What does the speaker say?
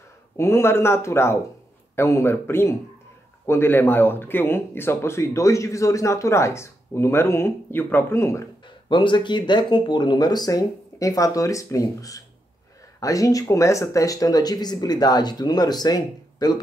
Um número natural é um número primo quando ele é maior do que 1 e só possui dois divisores naturais, o número 1 e o próprio número. Vamos aqui decompor o número 100 em fatores primos. A gente começa testando a divisibilidade do número 100 pelo